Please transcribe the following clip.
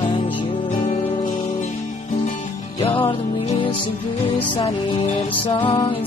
You. You're the missing piece I need a song.